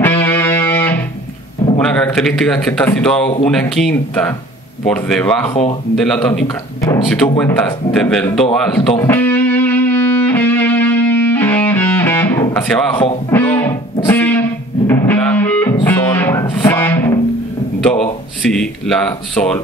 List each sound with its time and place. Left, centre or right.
0.0 s music: centre
1.8 s a man's voice: centre
5.5 s speech: centre
5.9 s speech: centre
8.9 s music: centre
17.7 s a sound: centre
18.4 s speech: centre